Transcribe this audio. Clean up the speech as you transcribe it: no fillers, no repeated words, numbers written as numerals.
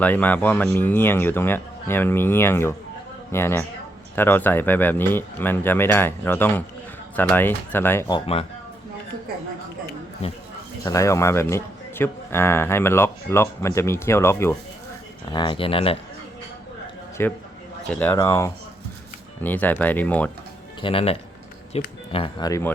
ไลด์มาเพราะว่ามันมีเงี้ยงอยู่ตรงเนี้ยเนี่ยมันมีเงี้ยงอยู่ เนี่ยถ้าเราใส่ไปแบบนี้มันจะไม่ได้ เราต้องสไลด์สไลด์ออกมา น้องซื้อไก่มากินไก่ไหม เนี่ยสไลด์ออกมาแบบนี้ชึบให้มันล็อกล็อกมันจะมีเขี้ยวล็อกอยู่ แค่นั้นแหละ ชึบเสร็จแล้วเราเอา อันนี้ใส่ไปรีโมทแค่นั้นแหละ ชึบเอารีโมท